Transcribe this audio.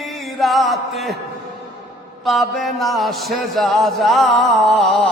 রাতে পাবে না সে যা যা।